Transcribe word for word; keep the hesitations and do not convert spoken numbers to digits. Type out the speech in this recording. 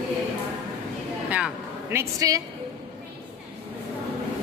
Ah, next.